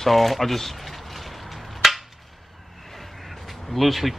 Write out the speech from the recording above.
So I just loosely